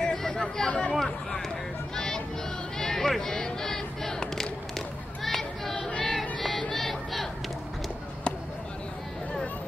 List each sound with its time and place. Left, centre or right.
0.0 s chatter: centre
0.7 s speech: left
0.9 s speech: centre
2.0 s music: centre
2.8 s a sound: centre
5.8 s choir: left
6.0 s music: centre
6.7 s a sound: centre